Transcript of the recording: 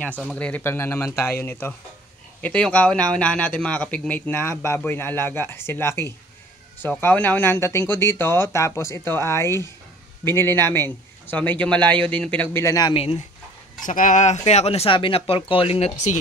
So magre-repair na naman tayo nito. Ito yung kauna-unahan natin mga kapigmate na baboy na alaga, si Lucky. So kauna-unahan dating ko dito, tapos ito ay binili namin. So medyo malayo din yung pinagbila namin. Saka kaya ako nasabi na for calling na si.